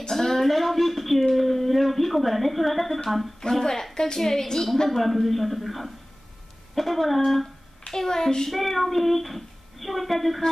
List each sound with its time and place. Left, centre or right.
0.1 s a sound: centre
0.5 s speech: centre
3.3 s a woman's voice: centre
4.8 s speech: centre
7.9 s a woman's voice: centre
8.5 s speech: centre